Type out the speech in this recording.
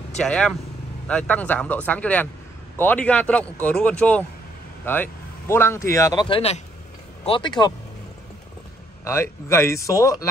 Trẻ em. Đây, tăng giảm độ sáng cho đèn. Có đi ga tự động, cruise control. Đấy, vô lăng thì các bác thấy này, có tích hợp. Đấy, gẩy số.